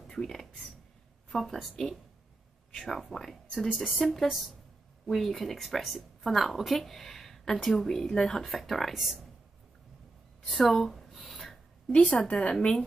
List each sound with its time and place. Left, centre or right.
0.1 s a woman's voice: centre
3.7 s a woman's voice: centre
8.5 s a woman's voice: centre
10.4 s a woman's voice: centre
11.2 s a sound: centre
11.9 s a woman's voice: centre